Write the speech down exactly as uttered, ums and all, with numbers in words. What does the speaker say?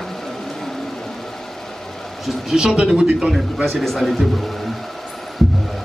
Je, je suis en train de vous détendre un peu parce que c'est des saletés.